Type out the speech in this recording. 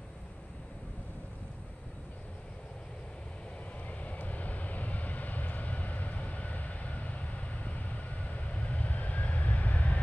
(no speech)